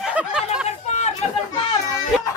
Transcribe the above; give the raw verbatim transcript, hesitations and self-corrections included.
Number four, number four.